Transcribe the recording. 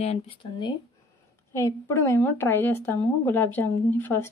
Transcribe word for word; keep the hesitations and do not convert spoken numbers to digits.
అనిపిస్తుంది. సో ఎప్పుడు మేము ట్రై చేస్తాము గులాబ్ జామున్ని ఫస్ట్.